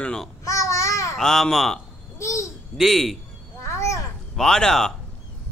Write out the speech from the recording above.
சொல்லணும். ஆமா. டி வாடா.